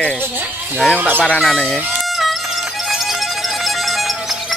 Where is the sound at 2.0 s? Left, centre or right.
Centre.